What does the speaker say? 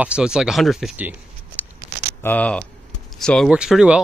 So it's like 150. So it works pretty well.